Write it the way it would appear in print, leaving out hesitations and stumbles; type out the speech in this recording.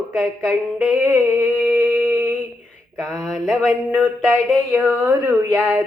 ಕಂಡೆ. ಕಾಲವನ್ನು ತಡೆಯೋರು ಯಾರು?